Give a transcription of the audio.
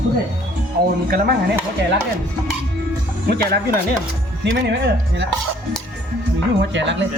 เอากระมังอันนี้หัวใจรักเนี่ย หัวใจรักอยู่ไหนเนี่ยนี่ไหมนี่ไหมเออนี่ละ นี่คือหัวใจรักเลย